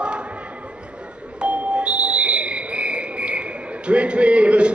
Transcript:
2-2 rust.